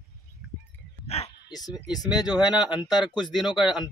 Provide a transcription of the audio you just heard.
इसमें जो है ना अंतर कुछ दिनों का।